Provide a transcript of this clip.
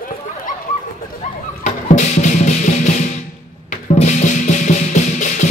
(no speech)